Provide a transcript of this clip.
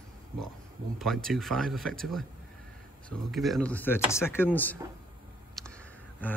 what, 1.25 effectively. So we'll give it another 30 seconds.